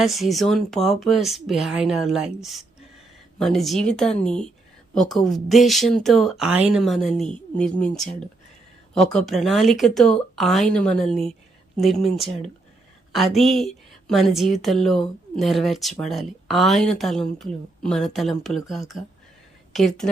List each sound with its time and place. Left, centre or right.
0.0 s a woman's voice: centre
9.1 s a woman's voice: centre